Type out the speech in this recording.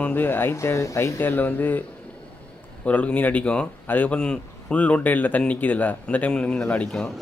வந்து ஹை டைடில் வந்து ஓரளவுக்கு மீன் அடிக்கும். அதுக்கப்புறம் ஃபுல் லோ டைடில் தண்ணி நிற்கிதுல்ல, அந்த டைமில் மீன் நல்லா அடிக்கும்.